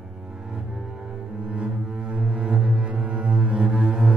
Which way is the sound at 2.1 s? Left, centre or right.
Right.